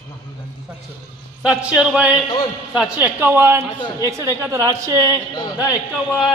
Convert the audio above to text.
700 रुपये, 751, 61, 71, 800, 10 51.